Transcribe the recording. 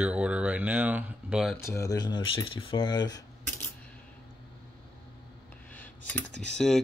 Your order right now, but there's another 65, 66.